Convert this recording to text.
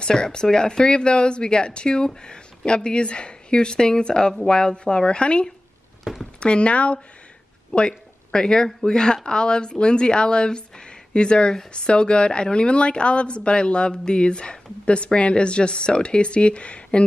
Syrup. So we got 3 of those. We got 2 of these huge things of wildflower honey. And now, wait, right here, we got olives, Lindsay olives. These are so good. I don't even like olives, but I love these. This brand is just so tasty. And